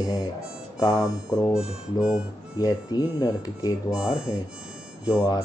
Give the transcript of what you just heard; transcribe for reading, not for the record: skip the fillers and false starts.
हैं। काम, क्रोध, लोभ यह तीन नरक के द्वार हैं। जो।